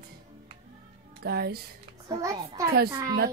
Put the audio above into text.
Guys. So let's start, guys.